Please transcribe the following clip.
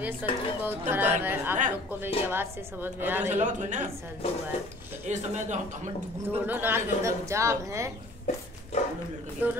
ये सच में बहुत खराब है। आप लोग को मेरी आवाज़ से समझ में आ रही है कि सर्दी हुआ है। इस समय तो हम दोनों नाक एकदम जाम है, दोनों।